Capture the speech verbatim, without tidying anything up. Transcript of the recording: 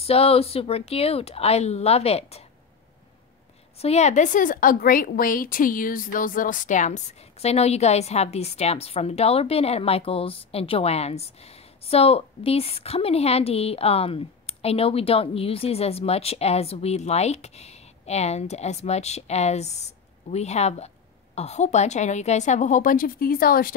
So super cute. I love it. So yeah, this is a great way to use those little stamps, 'cause I know you guys have these stamps from the dollar bin at Michael's and Joann's. So these come in handy. Um, I know we don't use these as much as we like and as much as we have a whole bunch. I know you guys have a whole bunch of these dollar stamps.